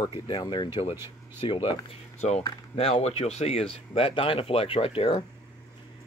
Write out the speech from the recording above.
Work it down there until it's sealed up. So now what you'll see is that Dynaflex right there.